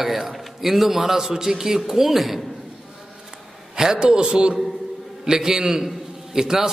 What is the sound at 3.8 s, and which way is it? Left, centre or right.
A man's voice, centre.